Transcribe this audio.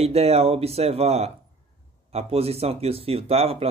É ideal observar a posição que os fios estavam para